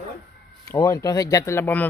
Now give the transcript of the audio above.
Oh, entonces ya te la vamos.